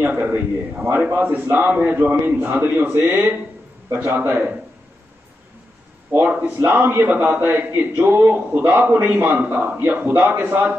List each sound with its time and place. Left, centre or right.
0.0 s a man's voice: right
6.1 s a man's voice: right